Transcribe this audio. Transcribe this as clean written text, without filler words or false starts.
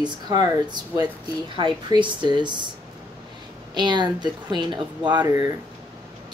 These cards with the High Priestess and the Queen of Water.